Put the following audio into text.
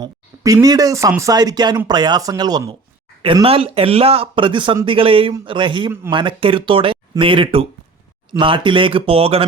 പിന്നീട് സംസാരിക്കാനും പ്രയാസങ്ങൾ വന്നു. എന്നാൽ എല്ലാ പ്രതിസന്ധികളെയും റഹീം മനക്കരുത്തോടെ നേരിട്ടു. നാട്ടിലേക്ക് പോകണം.